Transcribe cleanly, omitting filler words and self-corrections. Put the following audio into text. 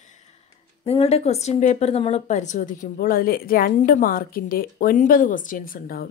നിങ്ങളുടെ question paper നമ്മൾ പരിശോധിക്കുമ്പോൾ അതിൽ 2 മാർക്കിന്റെ 9 ക്വസ്റ്റ്യൻസ് ഉണ്ടാവും.